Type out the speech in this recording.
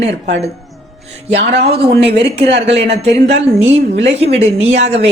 முன்னேற்பாடு. யாராவது உன்னை வெறுக்கிறார்கள் என தெரிந்தால் நீ விலகிவிடு நீயாகவே.